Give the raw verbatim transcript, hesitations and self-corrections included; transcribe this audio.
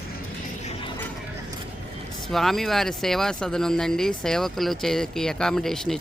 స్వామివారి సేవా సదన్ ఉందండి. సేవకులు చేకి అకామిడేషన్.